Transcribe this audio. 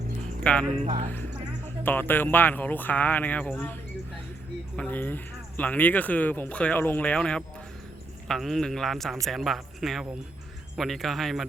การ ต่อเติมบ้านของลูกค้านะครับผม วันนี้หลังนี้ก็คือผมเคยเอาลงแล้วนะครับ หลัง1,300,000 บาทนะครับผม วันนี้ก็ให้มา